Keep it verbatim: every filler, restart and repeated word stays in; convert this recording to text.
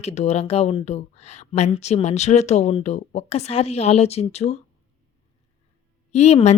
దూరంగా ఉండు, మంచి మనుషులతో ఉండు. ఒక్కసారి ఆలోచించు. ఈ మంచి.